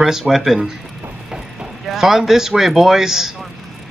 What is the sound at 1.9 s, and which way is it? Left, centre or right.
Speech, centre.